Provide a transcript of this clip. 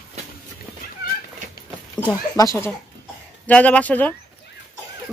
যা বাসা যা, যা যা বাসা যা।